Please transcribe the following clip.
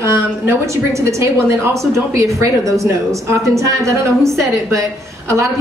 Know what you bring to the table, and then also don't be afraid of those no's. Oftentimes, I don't know who said it, but a lot of